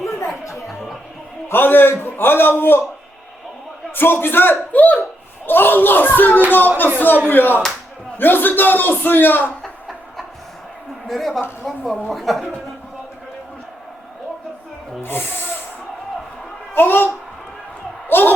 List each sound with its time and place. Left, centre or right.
1.5 s a man's voice: left
3.9 s a man's voice: left
4.7 s a man's voice: left
5.5 s a man's voice: left
11.1 s a woman's voice: centre
16.7 s a man's voice: left
18.1 s a man's voice: left